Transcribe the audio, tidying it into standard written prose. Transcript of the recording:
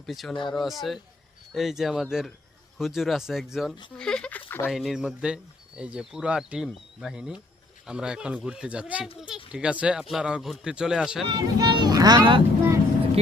পিছনে আরো আছে, এই যে আমাদের হুজুর আছে একজন বাহিনীর মধ্যে। এই যে পুরা টিম বাহিনী, আমরা এখন ঘুরতে যাচ্ছি। ঠিক আছে, আপনারাও ঘুরতে চলে আসেন। হ্যাঁ হ্যাঁ।